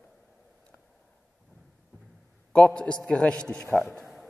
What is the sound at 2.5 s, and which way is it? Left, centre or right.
A man's voice, centre.